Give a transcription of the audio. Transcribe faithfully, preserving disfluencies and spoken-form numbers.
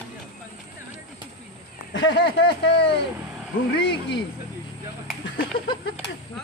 Hehehe, Bung Riki.